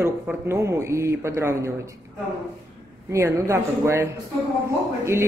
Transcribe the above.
К портному и подравнивать. Да. Не, ну да, как бы. Столько бабло. Или